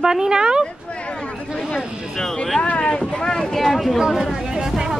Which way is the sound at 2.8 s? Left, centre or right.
Left.